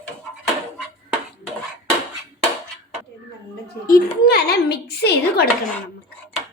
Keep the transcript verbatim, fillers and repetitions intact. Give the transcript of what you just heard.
ഇങ്ങനെ മിക്സ് ചെയ്ത് കൊടുക്കണം നമുക്ക്.